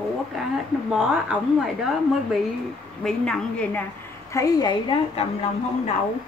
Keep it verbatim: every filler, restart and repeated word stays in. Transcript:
Của cả hết, nó bỏ ổng ngoài đó mới bị bị nặng vậy nè. Thấy vậy đó cầm lòng không đậu.